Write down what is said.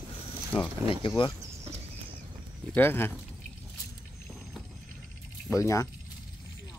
Ồ, cái này chưa quất. Rớt hả? Bự nhỏ.